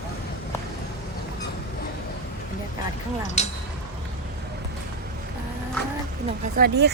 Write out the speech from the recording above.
บรรยากาศข้างหลัง พี่น้องค่ะสวัสดี